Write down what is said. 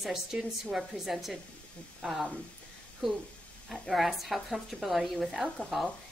Are students who are presented, who are asked, how comfortable are you with alcohol?